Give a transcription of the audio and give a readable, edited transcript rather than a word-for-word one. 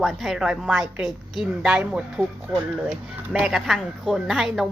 หวานไทรอยด์ไมเกรนกินได้หมดทุกคนเลย แม้กระทั่งคนให้นม